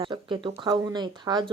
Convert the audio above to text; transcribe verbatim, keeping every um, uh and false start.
शक्यतो खाऊ नयेत. हा जो.